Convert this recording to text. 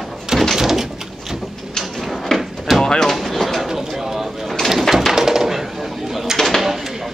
还有。